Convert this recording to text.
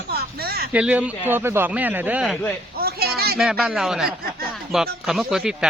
บอกเด้อ อย่าลืมโทรไปบอกแม่หน่อยเด้อ ด้วย โอเคได้ แม่บ้านเราน่ะ บอกเขามากดติดตาม